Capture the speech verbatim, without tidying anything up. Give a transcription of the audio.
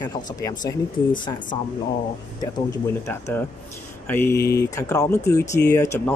ហុកសិបប្រាំសេះនេះគឺស័ក្តិសមល្អតាក់ទងជាមួយនឹង tractor។ ហើយខាងក្រោមនោះគឺជាចំណុះ។